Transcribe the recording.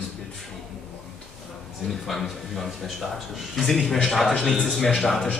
Bild fliegen. Und sind vor allem nicht mehr statisch. Die sind nicht mehr statisch, nichts ist mehr statisch.